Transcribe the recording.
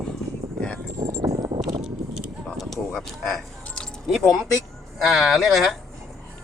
นะฮะ รอสักครู่ครับ นี่ผมติ๊ก เรียกอะไรฮะ